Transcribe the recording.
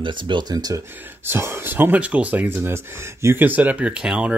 That's built into it. So much cool things in this. You can set up your calendar.